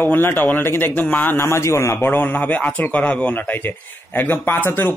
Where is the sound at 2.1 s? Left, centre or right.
Left.